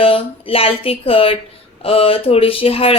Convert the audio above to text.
लाल तिखट, थोडीशी हळद.